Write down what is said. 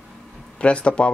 Press the power.